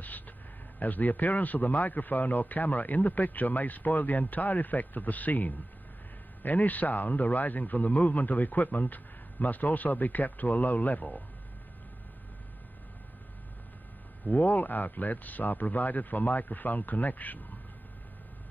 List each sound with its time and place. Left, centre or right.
0.7 s speech: left
14.2 s speech: left